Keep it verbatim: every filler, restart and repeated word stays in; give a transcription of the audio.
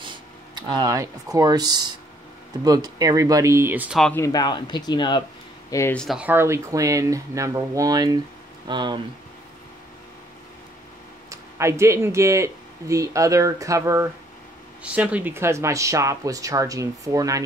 Uh, of course, the book everybody is talking about and picking up is the Harley Quinn number one. Um, I didn't get the other cover simply because my shop was charging four ninety.